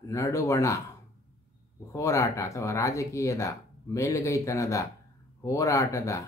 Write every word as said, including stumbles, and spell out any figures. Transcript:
ನಡುವಣ ಹೋರಾಟ ಅಥವಾ ರಾಜಕೀಯದ ಮೇಲುಗೈತನದ ಹೋರಾಟದ.